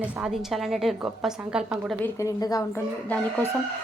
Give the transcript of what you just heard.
సాధించాలనే గొప్ప సంకల్పం కూడా వీరికి నిండుగా ఉంటుంది. దానికోసం.